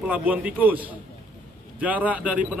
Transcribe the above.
Pelabuhan Tikus. Jarak dari